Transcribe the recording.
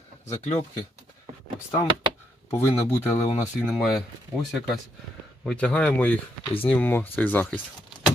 Закльопки. Ось там повинна бути, але у нас її немає. Ось якась. Витягаємо їх і знімемо цей захист.